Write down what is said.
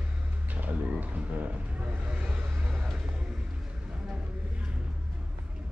Catalytic converter.